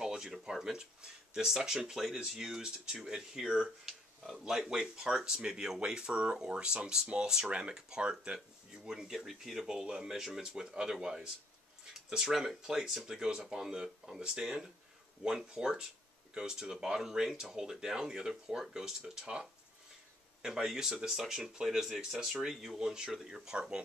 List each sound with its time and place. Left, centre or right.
0.0 s speech: centre
3.8 s a sound: centre
4.4 s speech: centre
20.4 s speech: centre